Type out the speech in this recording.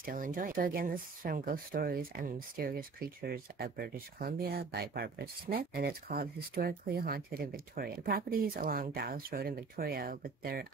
Still enjoy it. So again, this is from Ghost Stories and Mysterious Creatures of British Columbia by Barbara Smith, and it's called Historically Haunted in Victoria. The properties along Dallas Road in Victoria, with their